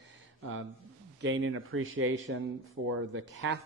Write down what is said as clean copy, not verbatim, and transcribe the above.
Gaining appreciation for the Catholic.